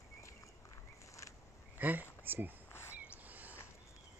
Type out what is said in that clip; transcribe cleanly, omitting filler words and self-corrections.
Huh?